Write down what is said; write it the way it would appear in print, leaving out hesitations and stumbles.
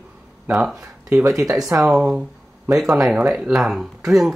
Đó, thì vậy thì tại sao mấy con này nó lại làm riêng?